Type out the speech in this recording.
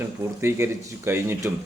പൂർത്തീകരിച്ചു കഴിഞ്ഞിട്ടും.